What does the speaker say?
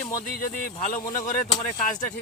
মোদি যদি ভালো মনে করে তোমার এই কাজটা ঠিক।